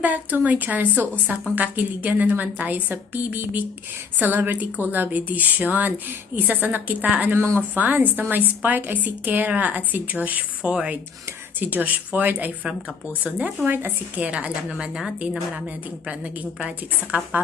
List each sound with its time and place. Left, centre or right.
0.0 s speech: right
7.3 s speech: right
7.8 s speech: right
13.7 s speech: right
14.2 s a woman's voice: centre